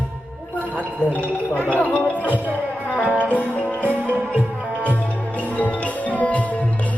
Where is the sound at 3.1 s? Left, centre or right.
Right.